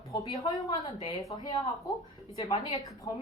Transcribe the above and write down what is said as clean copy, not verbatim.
법이 허용하는 내에서 해야 하고 이제 만약에 그 범위